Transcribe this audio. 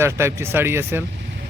टाईपची साडी असेल.